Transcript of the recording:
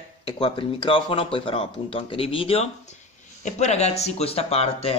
E qua per il microfono, poi farò appunto anche dei video. E poi ragazzi, questa parte.